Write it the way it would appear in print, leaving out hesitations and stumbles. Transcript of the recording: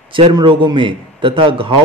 चर्म रोगों में तथा घाव।